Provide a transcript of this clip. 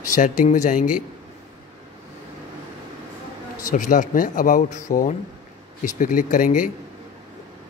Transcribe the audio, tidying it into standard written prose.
Setting में जाएंगे, सबसे लास्ट में अबाउट फ़ोन, इस पर क्लिक करेंगे।